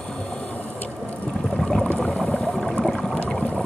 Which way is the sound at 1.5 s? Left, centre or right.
Centre.